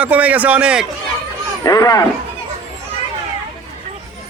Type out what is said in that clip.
কমে গেছে অনেক। এবার।